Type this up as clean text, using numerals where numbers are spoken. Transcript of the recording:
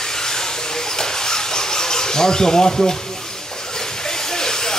Marshall, Marshall.